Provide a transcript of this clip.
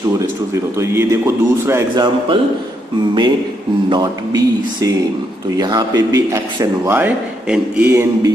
2 raise to 0। तो ये देखो दूसरा example may not be same. तो यहाँ पे भी x and y and a and b।